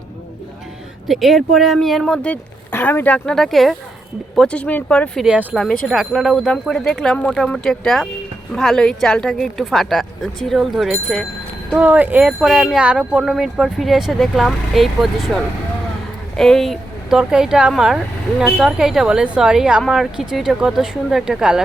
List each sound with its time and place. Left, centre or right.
1.0 s speech: centre